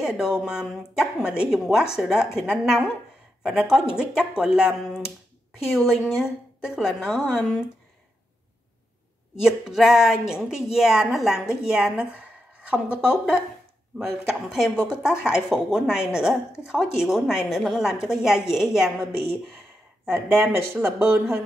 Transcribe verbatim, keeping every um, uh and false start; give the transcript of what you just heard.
Đồ mà chất mà để dùng wax rồi đó thì nó nóng và nó có những cái chất gọi là peeling á, tức là nó um, giật ra những cái da, nó làm cái da nó không có tốt đó. Mà cộng thêm vô cái tác hại phụ của này nữa, cái khó chịu của này nữa là nó làm cho cái da dễ dàng mà bị uh, damage, là burn hơn.